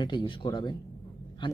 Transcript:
এটা ইউজ করাবেন।